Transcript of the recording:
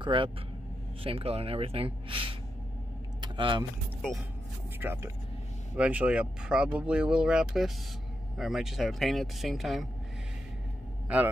Wrap, same color and everything. Oh, almost dropped it. Eventually I probably will wrap this, or I might just have it painted at the same time. I don't